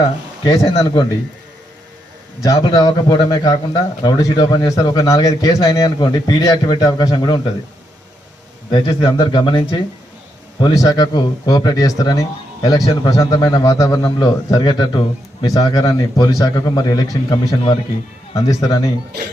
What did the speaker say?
Case అయింది అనుకోండి, జాబులు రావకపోవడమే కాకుండా rowdy sheet open చేస్తారు. ఒక 4-5 కేసులు అయినాయి అనుకోండి, పీడీ యాక్ట్ పెట్టే అవకాశం కూడా ఉంటుంది. దయచేసి అందరు గమనించి పోలీస్ శాఖకు కోఆపరేట్ చేస్తారని, ఎలక్షన్ ప్రశాంతమైన వాతావరణంలో జరిగేటట్టు మీ సహకారాన్ని పోలీస్ శాఖకు మరియు ఎలక్షన్ కమిషన్ వారికి అందిస్తారని.